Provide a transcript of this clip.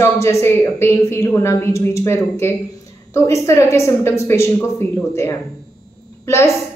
Shock जैसे pain feel होना बीच बीच में रुक के, तो इस तरह के सिम्टम्स पेशेंट को फील होते हैं। प्लस।